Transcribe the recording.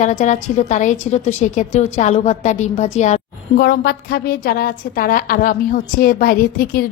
যারা যারা ছিল তারাই ছিল। তো সেক্ষেত্রে হচ্ছে আলু ভর্তা, ডিম ভাজি আর গরম ভাত খাবে যারা আছে তারা। আর আমি হচ্ছে বাইরে থেকে।